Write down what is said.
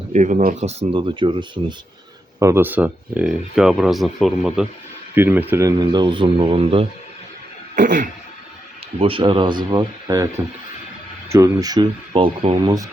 Evin arxasında da görürsünüz. Hardasa qabrazlı formada 1 metr enində uzunluğunda boş ərazi var. Həyətin görünüşü, balkonumuz.